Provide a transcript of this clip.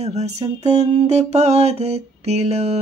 வசம் தந்த பாதத்திலோ.